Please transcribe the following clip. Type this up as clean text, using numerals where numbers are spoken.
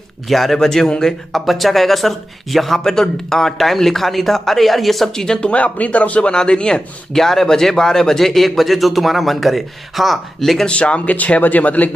11 बजे होंगे। अब बच्चा कहेगा सर यहाँ पे तो टाइम लिखा नहीं था। अरे यार ये सब चीजें तुम्हें अपनी तरफ से बना देनी है, 11 बजे, 12 बजे, 1 बजे, जो तुम्हारा मन करे। हाँ, लेकिन शाम के 6 बजे मत लिख।